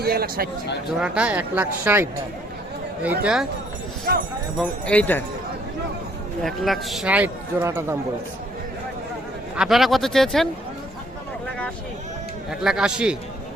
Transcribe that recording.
1,60,000। জোড়াটা 1,60,000। এইটা এবং এইটা 1,60,000 জোড়াটা দাম বলছে। আপনারা কত চেয়েছেন? 1,80,000।